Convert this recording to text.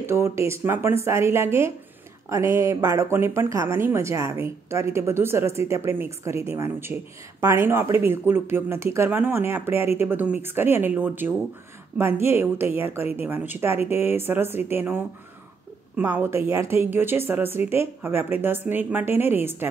તો ટેસ્ટમાં પણ સારી લાગે અને બાળકોને પણ ખાવાની મજા આવે. તો આ રીતે બધું સરસ રીતે આપણે મિક્સ કરી દેવાનું છે. પાણીનો આપણે બિલકુલ ઉપયોગ નથી કરવાનો અને આપણે આ રીતે બધું મિક્સ કરી અને લોટ જેવું બાંધીએ એવું તૈયાર કરી દેવાનું છે. તો આ રીતે સરસ રીતે એનો માવો તૈયાર થઈ ગયો છે સરસ રીતે. હવે આપણે 10 મિનિટ માટે એને રેસ્ટ.